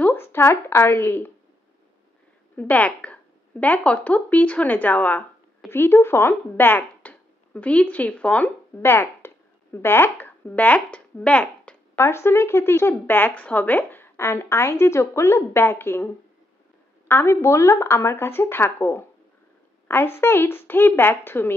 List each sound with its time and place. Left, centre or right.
0.0 s a woman's voice: left
2.7 s speech: left
8.8 s a sound: left; by 12.0 s centre
12.0 s speech: left
17.1 s speech: left